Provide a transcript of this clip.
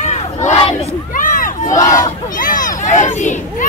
11, 12, 13.